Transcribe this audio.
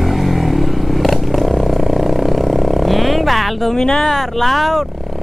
Bal Dominar loud.